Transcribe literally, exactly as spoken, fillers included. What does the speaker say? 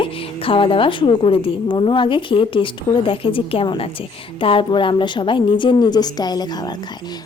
খাওয়া দাওয়া শুরু করে দিই। মনু আগে খেয়ে টেস্ট করে দেখে যে কেমন আছে, তারপর আমরা সবাই নিজের নিজের স্টাইলে খাবার খাই।